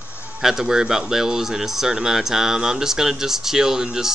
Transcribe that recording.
have to worry about levels in a certain amount of time. I'm just gonna just chill and just